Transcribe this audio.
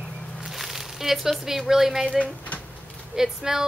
And it's supposed to be really amazing. It smells.